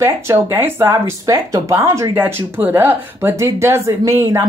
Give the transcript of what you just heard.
Respect your gangster. I respect the boundary that you put up, but it doesn't mean I'm